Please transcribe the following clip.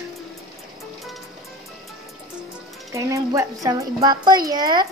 Kena buat bersama ibu bapa ya.